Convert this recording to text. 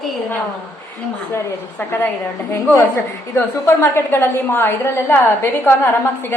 ನಾವು ನಿಮ್ಮ ಸರಿ ಅಜ್ಜಿ, ಸಕ್ಕತ್ತಾಗಿದೆ. ಒಳ್ಳೆ ಹೆಂಗೋ ಇದು ಸೂಪರ್ ಮಾರ್ಕೆಟ್ಗಳಲ್ಲಿ ಇದರಲ್ಲೆಲ್ಲ ಬೇಬಿ ಕಾರ್ನ್ ಆರಾಮಾಗಿ ಸಿಗುತ್ತೆ.